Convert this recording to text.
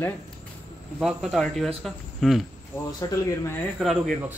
है बागपत RTO का। और शटल गियर में है, करारो गियर बॉक्स।